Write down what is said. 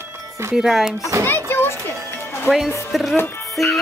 Собираемся. По инструкции.